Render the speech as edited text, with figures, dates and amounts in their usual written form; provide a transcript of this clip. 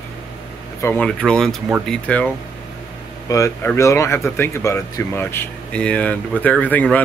if I want to drill into more detail, but I really don't have to think about it too much. And with everything running